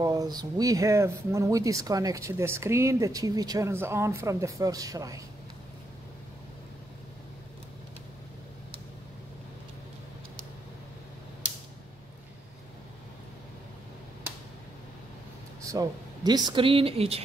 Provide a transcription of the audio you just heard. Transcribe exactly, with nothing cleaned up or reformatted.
We have, when we disconnect the screen, the T V turns on from the first try. So this screen, it